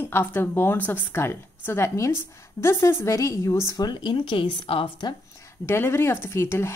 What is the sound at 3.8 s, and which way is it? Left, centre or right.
Speech, left.